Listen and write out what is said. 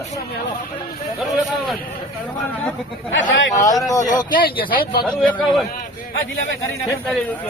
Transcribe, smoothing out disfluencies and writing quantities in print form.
51. ક્યાં ગયા સાહેબ? 51. 46 રૂપિયા.